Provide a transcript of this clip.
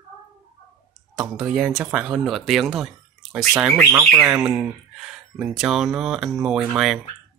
Tổng thời gian chắc khoảng hơn nửa tiếng thôi. Hồi sáng mình móc ra mình cho nó ăn mồi màng.